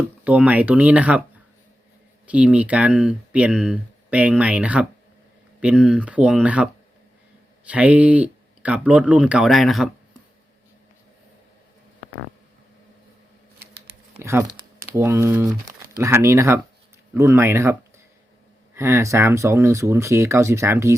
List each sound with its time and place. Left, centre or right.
0.3 s speech: centre
2.2 s speech: centre
14.2 s a sound: centre
14.9 s speech: centre